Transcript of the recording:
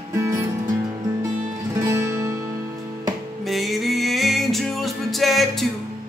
May the angels protect you.